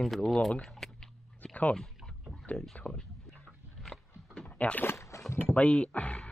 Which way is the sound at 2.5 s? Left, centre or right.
Left.